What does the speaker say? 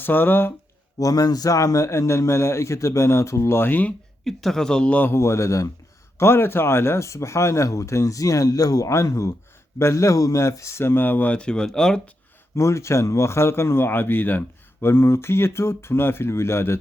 Nasara ve men za'ame enel melâikete benatullahi ittehazallahu veleden. Kâle Teala subhanehu tenzihen lehu anhu bel lehu mâ fis semâvâti vel ard mulken ve halkan ve abiden vel mulkiyetu tunafil viladet.